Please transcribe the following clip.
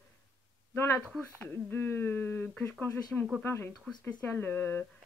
Dans la trousse quand je vais chez mon copain, j'ai une trousse spéciale.